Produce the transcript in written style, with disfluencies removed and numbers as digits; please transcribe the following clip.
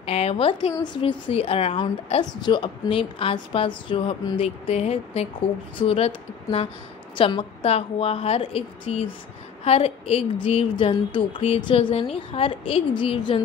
Ever things we see around us, जो अपने आसपास जो हम देखते हैं, इतने खूबसूरत, इतना चमकता हुआ हर एक चीज़, हर एक जीव जंतु, क्रिएचर्स यानी हर एक जीव जंतु।